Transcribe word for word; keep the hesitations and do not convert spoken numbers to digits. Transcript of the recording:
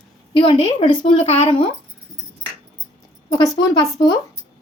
ఇదిగోండి, రెండు స్పూన్లు కారము, ఒక స్పూన్ పసుపు.